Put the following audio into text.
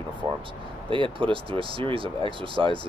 Uniforms. They had put us through a series of exercises.